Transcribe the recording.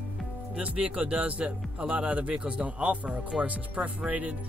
This vehicle does that a lot of other vehicles don't offer. Of course, it's perforated.